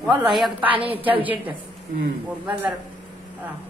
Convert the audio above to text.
والله يقطعني انت وجدك. والبذر.